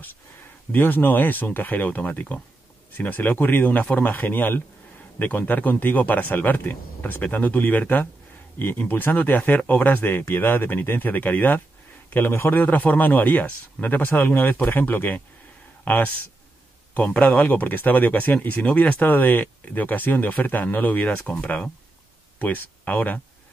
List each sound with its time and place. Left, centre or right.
0.7 s speech: left
22.4 s speech: left